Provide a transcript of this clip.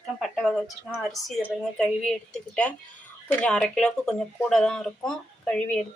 பட்டை வகை வச்சுருக்கேன். அரிசி இதை பாருங்க கழுவி எடுத்துக்கிட்டேன். கொஞ்சம் அரை கிலோவுக்கு கொஞ்சம் கூட தான் இருக்கும். கழுவி எடுத்து.